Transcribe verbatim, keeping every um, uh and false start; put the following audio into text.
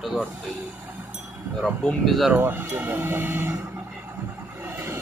वाटतंय जरा, boom B जरा वाटतोय मोठा.